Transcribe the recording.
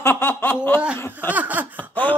우와.